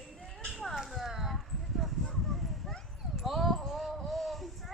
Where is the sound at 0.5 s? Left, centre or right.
Centre.